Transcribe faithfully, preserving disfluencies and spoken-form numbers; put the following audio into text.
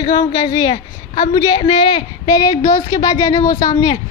रहा हूँ कैसी है। अब मुझे मेरे मेरे एक दोस्त के पास जाना है, वो सामने है।